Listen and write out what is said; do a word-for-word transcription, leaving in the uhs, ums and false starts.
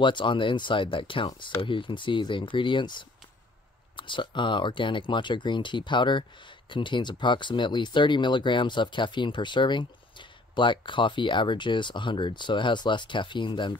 What's on the inside that counts. So here you can see the ingredients. So, uh, organic matcha green tea powder contains approximately thirty milligrams of caffeine per serving. Black coffee averages a hundred, so it has less caffeine than